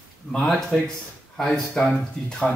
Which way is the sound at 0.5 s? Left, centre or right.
Centre.